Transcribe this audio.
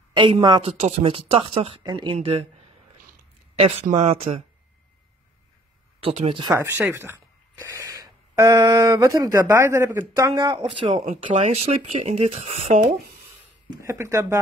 E-maten tot en met de 80 en in de F-maten tot en met de 75. Wat heb ik daarbij? Daar heb ik een tanga, oftewel een klein slipje in dit geval. Heb ik daarbij.